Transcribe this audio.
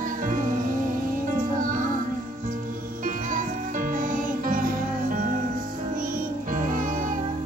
Little Jesus laid down his sweet head.